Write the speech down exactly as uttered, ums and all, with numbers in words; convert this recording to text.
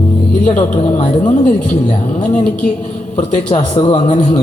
ഇല്ല ഡോക്ടർ, ഞാൻ മരുന്നൊന്നും കഴിക്കുന്നില്ല. അങ്ങനെ എനിക്ക് പ്രത്യേകിച്ച് അസുഖം അങ്ങനെയൊന്നും.